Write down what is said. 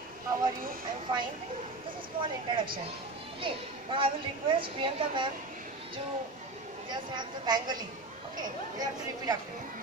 How are you? I'm fine. This is a small introduction. Okay, now I will request Priyanka ma'am to just have the Bengali. Okay, you have to repeat after me.